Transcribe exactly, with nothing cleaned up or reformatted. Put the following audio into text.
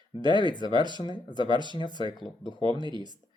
Дев'ять – завершений, завершення циклу, духовний ріст.